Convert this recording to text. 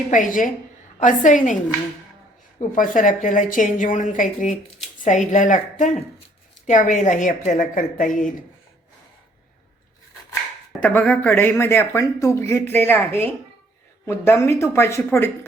पाहिजे असंही नाही आहे. उपासाला आपल्याला चेंज म्हणून काहीतरी साईडला लागतं, त्यावेळेलाही आपल्याला करता येईल. आता बघा, कढईमध्ये आपण तूप घेतलेलं आहे. मुद्दाम मी तुपाची फोड.